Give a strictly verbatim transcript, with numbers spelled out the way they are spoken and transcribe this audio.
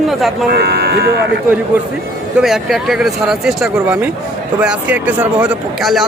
জাতমানের video আমি তৈরি করছি, তবে একটা একটা করে ছাড়ার চেষ্টা করবো আমি। তবে আজকে একটা ছাড়বো, হয়তো কাল।